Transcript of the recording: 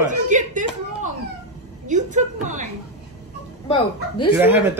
Did you get this wrong? You took mine. Bro, this one Dude, I haven't.